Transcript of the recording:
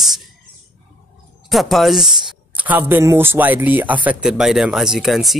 Peppers have been most widely affected by them, as you can see.